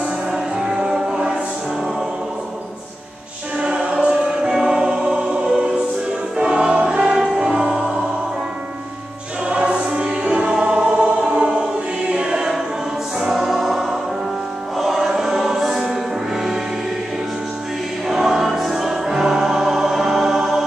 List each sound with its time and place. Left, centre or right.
0.3 s music: centre
3.5 s music: centre
9.5 s choir: right
13.2 s music: centre
14.8 s choir: centre
18.0 s music: centre